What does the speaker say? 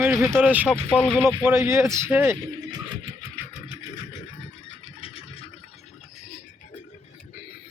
ভিতরে সব ফলগুলো পড়ে গিয়েছে।